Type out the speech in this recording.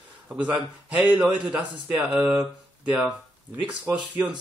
Hab gesagt, hey Leute, das ist der Wixfrosch 24.